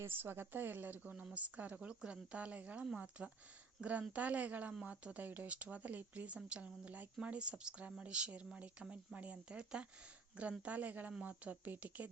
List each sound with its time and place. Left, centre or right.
0.0 s speech: right